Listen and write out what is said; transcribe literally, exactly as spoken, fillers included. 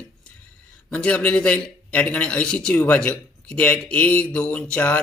म्हणजे आपल्याला लिहिता येईल या ठिकाणी ऐंशीचे विभाजक किती आहेत? एक, दोन, चार.